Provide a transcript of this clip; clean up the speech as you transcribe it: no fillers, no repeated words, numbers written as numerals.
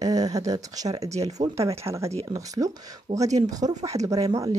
هذا التقشير ديال الفول بطبيعة الحال غادي نغسلو وغادي نبخرو في واحد البريمه.